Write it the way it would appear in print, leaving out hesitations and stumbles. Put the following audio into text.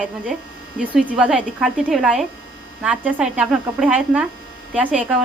म्हणजे जी सुईची बाजू आहे ती खालती ठेवला आहे आणि आजच्या साईडने आपण कपडे आहेत ना ते असे एकावर.